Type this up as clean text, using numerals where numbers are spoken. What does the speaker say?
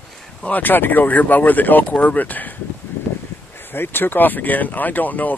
Well, I tried to get over here by where the elk were, but they took off again. I don't know